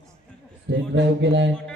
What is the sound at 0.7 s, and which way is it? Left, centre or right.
Speech, right.